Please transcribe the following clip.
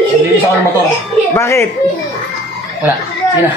Linis ako ng motor. Bakit? Wala. Sige na.